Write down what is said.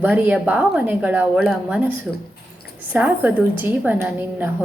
ಬರಿಯ ಭಾವನೆಗಳ ಒಳ ಮನಸ್ಸು, ಸಾಗದು ಜೀವನ ನಿನ್ನ.